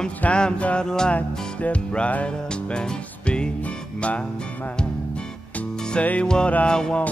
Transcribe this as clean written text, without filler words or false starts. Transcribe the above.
Sometimes I'd like to step right up and speak my mind, say what I want.